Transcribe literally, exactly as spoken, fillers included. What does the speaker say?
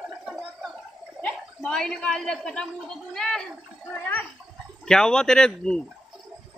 भाई निकाल दे खत्म हो तो तूने। क्या हुआ तेरे?